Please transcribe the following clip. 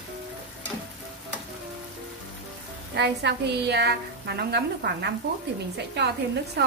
Đây, sau khi mà nó ngấm được khoảng 5 phút thì mình sẽ cho thêm nước sôi.